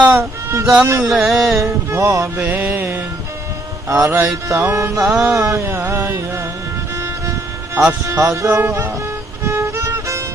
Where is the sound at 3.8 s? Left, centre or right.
Right.